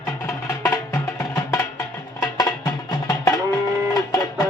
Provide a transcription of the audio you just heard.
आणि 70.